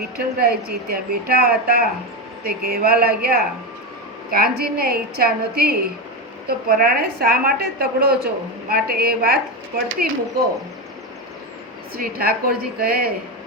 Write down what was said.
વિઠ્ઠલરાયજી ત્યાં બેઠા હતા. તે કહેવા લાગ્યા, કાનજીને ઈચ્છા નથી તો પરાણે શા માટે તગડો છો? માટે એ વાત પડતી મૂકો. શ્રી ઠાકોરજી કહે.